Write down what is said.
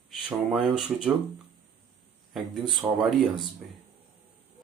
সময় ও সুযোগ একদিন সবারই আসবে।